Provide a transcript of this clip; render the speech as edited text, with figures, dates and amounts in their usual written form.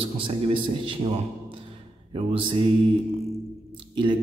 Você consegue ver certinho, ó. Eu usei Ilha.